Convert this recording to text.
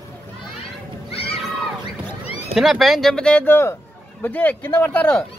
చిన్న పైన జంప్ చేయొద్దు బుజ్జి, కింద పడతారు.